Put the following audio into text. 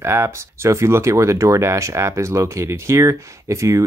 Apps. So if you look at where the DoorDash app is located here, if you